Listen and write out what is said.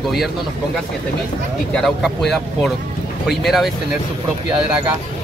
Gobierno nos ponga 7.000 y que Arauca pueda por primera vez tener su propia draga.